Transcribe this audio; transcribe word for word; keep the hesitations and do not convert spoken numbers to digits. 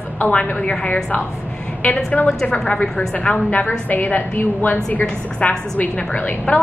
Alignment with your higher self. And it's gonna look different for every person. I'll never say that the one secret to success is waking up early, but a